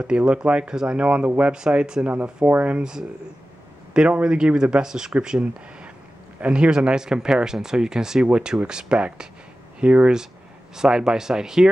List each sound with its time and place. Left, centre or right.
0.0 s speech: centre
2.0 s speech: right
3.9 s speech: centre